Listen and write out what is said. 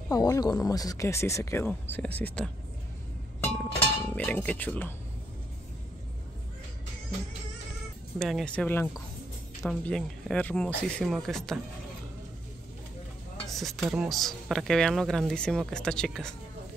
O algo, nomás es que así se quedó. Sí, así está. Miren qué chulo. Vean ese blanco también, hermosísimo que está. Este está hermoso, para que vean lo grandísimo que está, chicas.